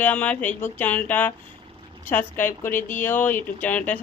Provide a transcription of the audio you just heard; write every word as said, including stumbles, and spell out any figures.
আমার ফেসবুক চ্যানেলটা সাবস্ক্রাইব করে দিও, ইউটিউব চ্যানেলটা।